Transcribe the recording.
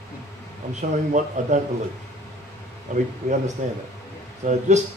I'm showing what I don't believe. And we understand that. So just